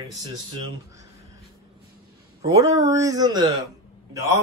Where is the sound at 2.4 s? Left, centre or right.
Centre.